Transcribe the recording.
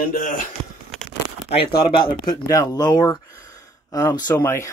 And I had thought about putting down lower, so my